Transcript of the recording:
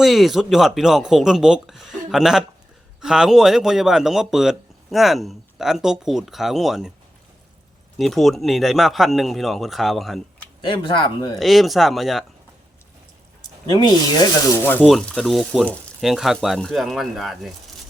ย สุดยอดพี่น้อง โคกโนนบก ขนาดขางัวยังพยาบาลต้องมาเปิดงาน อันตกพูดขางัวนี่ นี่พูดนี่ได้มา 1,000 พี่น้อง เพิ่นขาว่าหั่น เต็มซ้ำเลย เต็มซ้ำอะเนี่ย ยังมีอีกเลยกระดูกมัน พูนกระดูกพูน แฮงคักบาด เครื่องมันดาดนี่